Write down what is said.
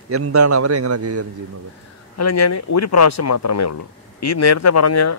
എന്താണ് അവരെ എങ്ങനെ കൈകാര്യം ചെയ്യുന്നത്? അല്ല, ഞാൻ ഒരു പ്രാവശ്യം മാത്രമേ ഉള്ളൂ. ഈ നേരത്തെ പറഞ്ഞ